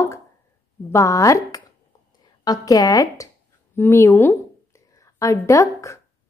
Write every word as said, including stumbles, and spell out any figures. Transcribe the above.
Bark, a cat mew, a duck.